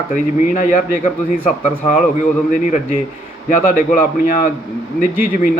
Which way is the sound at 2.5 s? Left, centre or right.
Left.